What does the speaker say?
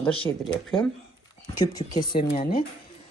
Şeydir yapıyorum. Küp küp kesiyorum yani.